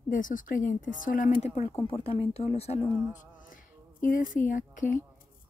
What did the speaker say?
De esos creyentes solamente por el comportamiento de los alumnos. Y decía que